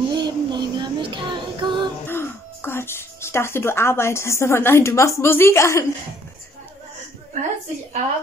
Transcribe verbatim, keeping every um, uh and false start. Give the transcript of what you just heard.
Leben länger mit Carico. Oh Gott, ich dachte, du arbeitest, aber nein, du machst Musik an. Was? Ich arbeite?